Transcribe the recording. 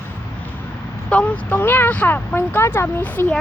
ตรงเนี้ยค่ะ มันก็จะมีเสียง